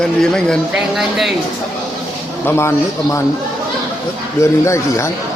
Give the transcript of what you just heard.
เงินดีไหมเงิน ได้เงินดี ประมาณเดือนหนึ่งได้กี่ครั้ง